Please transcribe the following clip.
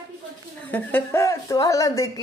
তোয়ালা দেখলে।